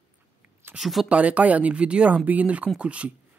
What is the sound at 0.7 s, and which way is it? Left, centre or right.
Speech, centre.